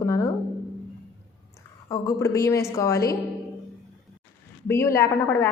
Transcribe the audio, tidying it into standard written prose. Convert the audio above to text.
ఒక గుప్పుడు బియ్యం వేసుకోవాలి. బియ్యం లేకుండా కూడా.